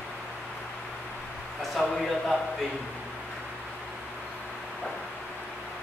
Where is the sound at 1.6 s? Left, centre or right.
Centre.